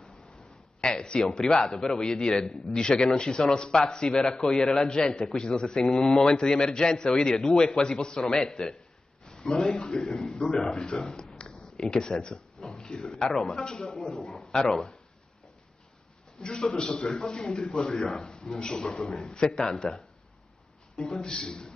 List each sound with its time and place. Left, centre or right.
0.7 s speech: centre
8.7 s a sound: centre
10.0 s speech: centre
16.3 s a man's voice: centre
21.0 s speech: centre